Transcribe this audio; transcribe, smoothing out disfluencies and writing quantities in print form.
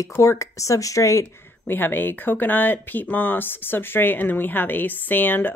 Cork substrate, we have a coconut peat moss substrate, and then we have a sand